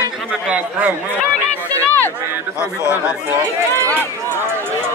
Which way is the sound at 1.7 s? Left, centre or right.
Left.